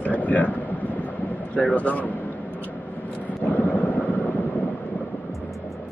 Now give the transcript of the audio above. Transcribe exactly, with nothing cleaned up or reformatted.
Yeah. Sarah O'Donnell.